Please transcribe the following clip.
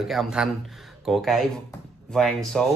Cái âm thanh của cái vang số.